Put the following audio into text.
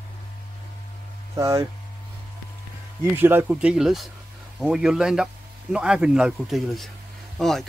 So use your local dealers, or you'll end up not having local dealers. Alright.